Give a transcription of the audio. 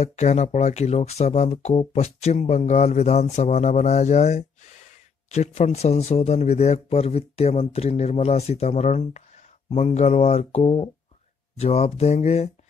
कहना पड़ा कि लोकसभा को पश्चिम बंगाल विधानसभा न बनाया जाए। चिटफंड संशोधन विधेयक पर वित्त मंत्री निर्मला सीतारमण मंगलवार को जवाब देंगे।